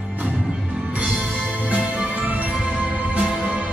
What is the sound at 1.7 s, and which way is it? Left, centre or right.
Music, right.